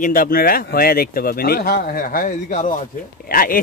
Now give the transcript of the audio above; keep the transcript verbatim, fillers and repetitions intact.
কিন্তু আপনারা হয়া দেখতে পাবেন। হ্যাঁ হ্যাঁ হ্যাঁ, এদিকে আরো আছে।